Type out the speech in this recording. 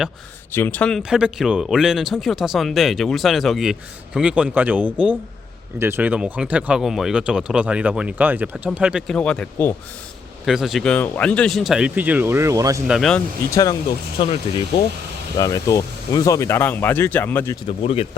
지금 1800km, 원래는 1000km 탔었는데 이제 울산에서 여기 경기권까지 오고 이제 저희도 뭐 광택하고 뭐 이것저것 돌아다니다 보니까 이제 1800km가 됐고, 그래서 지금 완전 신차 LPG를 원하신다면 이 차량도 추천을 드리고, 그 다음에 또 운수업이 나랑 맞을지 안 맞을지도 모르겠다.